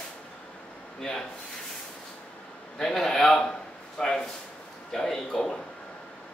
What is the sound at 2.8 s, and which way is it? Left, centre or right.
A man's voice, centre.